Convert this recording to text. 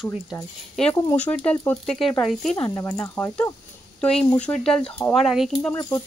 মুসুরির ডাল। এরকম মুসুরির ডাল প্রত্যেকের বাড়িতেই রান্নাবান্না হয়। তো এই মুসুরির ডাল হওয়ার আগে কিন্তু আমরা।